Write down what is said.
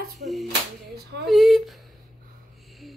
That's where the note is, huh? Beep.